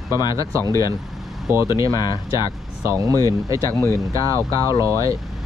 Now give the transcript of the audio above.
ประมาณสัก 2 เดือน โปรตัวนี้มาจาก 20,000เอ้ยจาก19,900